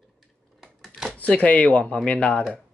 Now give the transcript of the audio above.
是可以往旁边拉的。